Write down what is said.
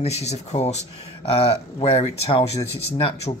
And this is, of course, where it tells you that it's natural.